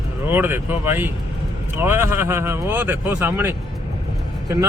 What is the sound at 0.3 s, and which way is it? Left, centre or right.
Speech, centre.